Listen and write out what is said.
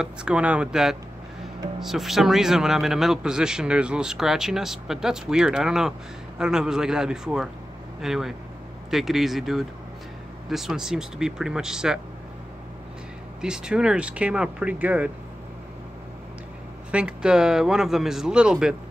What's going on with that? So for some reason when I'm in a middle position there's a little scratchiness, but that's weird. I don't know if it was like that before. Anyway, take it easy, dude. This one seems to be pretty much set. These tuners came out pretty good. I think the one of them is a little bit